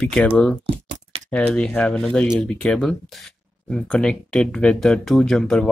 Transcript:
cable. Here we have another USB cable connected with the two jumper.